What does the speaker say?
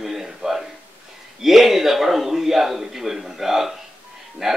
இருப்பார்கள். ஏன் இந்த படம் உறுதியாக வெற்றி பெறும் என்றால்,